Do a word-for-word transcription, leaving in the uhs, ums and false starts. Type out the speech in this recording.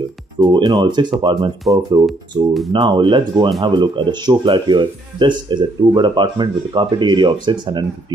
So in all, six apartments per floor. So now let's go and have a look at the show flat here. This is a two bed apartment with a carpet area of six hundred fifty.